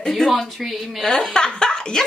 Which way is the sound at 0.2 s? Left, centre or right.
Centre.